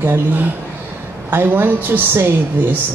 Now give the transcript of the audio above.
Gali, I want to say this.